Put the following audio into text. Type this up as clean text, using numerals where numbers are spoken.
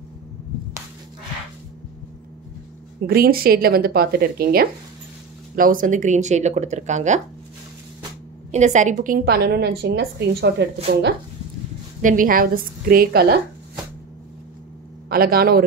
Green ஷேடில் வந்து பார்த்துட்டு இருக்கீங்க. ப்ளவுஸ் வந்து க்ரீன் ஷேடில் கொடுத்துருக்காங்க. இந்த சாரீ புக்கிங் பண்ணணும்னு நினச்சிங்கன்னா ஸ்க்ரீன்ஷாட் எடுத்துக்கோங்க. Then we have this grey colour, அழகான ஒரு